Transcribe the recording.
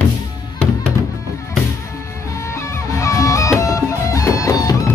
(no speech)